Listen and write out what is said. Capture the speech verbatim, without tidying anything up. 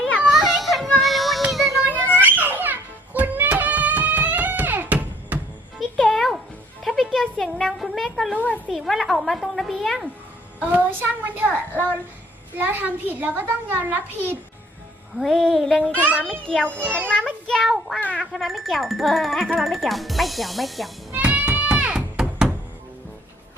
โอ้ยธันวาแล้ววันนี้จะนอนยังไงเนี่ยคุณแม่ พี่เกล ถ้าพี่เกลเสียงดังคุณแม่ก็รู้อะสิว่าเราออกมาตรงระเบียง เออช่างมันเถอะเราเราทำผิดเราก็ต้องยอมรับผิด เฮ้ย เรื่องนี้ธันวาไม่เกี่ยวธันวาไม่เกี่ยวว้าธันวาไม่เกี่ยวเออธันวาไม่เกี่ยว ไม่เกี่ยว ไม่เกี่ยว แม่